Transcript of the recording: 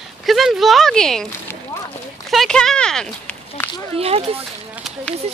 Because I'm vlogging. Why? Because I can. That's not Yeah, this is.